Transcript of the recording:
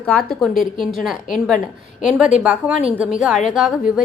காத்து கொண்டிருக்கின்றன என்பதை பகவான் இங்கு மிக அழகாக.